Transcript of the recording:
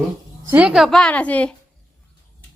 สีเกือบป้าน่ะสิ